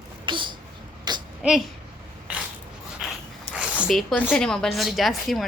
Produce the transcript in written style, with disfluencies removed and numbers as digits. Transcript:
ಏ, ಬೇಕು ಅಂತಾನೆ ಮೊಬೈಲ್ ನೋಡಿ ಜಾಸ್ತಿ.